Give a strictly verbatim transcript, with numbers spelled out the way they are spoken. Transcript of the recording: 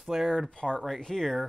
Flared part right here.